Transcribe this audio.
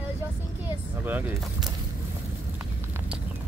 Just in case. I go and get it.